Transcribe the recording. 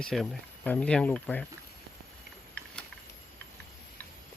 เสริมเลยปล่อยมันเลี้ยงลูกไปครับ